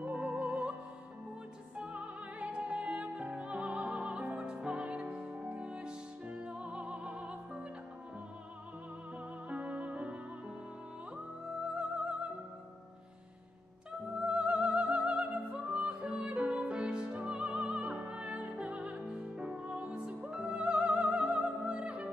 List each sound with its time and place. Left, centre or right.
0.0 s music: right
1.8 s music: centre
9.5 s music: right
14.1 s music: centre